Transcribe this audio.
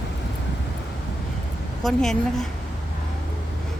คนเห็นไหมคะ?